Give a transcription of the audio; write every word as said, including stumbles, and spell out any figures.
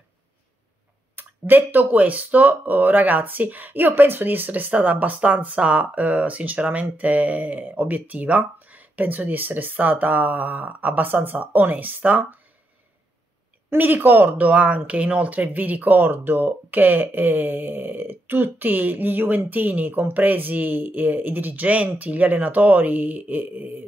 Detto questo, oh, ragazzi, io penso di essere stata abbastanza, eh, sinceramente obiettiva, penso di essere stata abbastanza onesta. Mi ricordo anche, inoltre vi ricordo che eh, tutti gli juventini, compresi eh, i dirigenti, gli allenatori, eh,